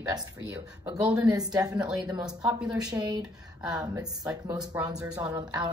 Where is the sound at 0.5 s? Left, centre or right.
Centre.